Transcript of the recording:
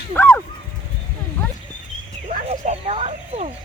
মানুষের।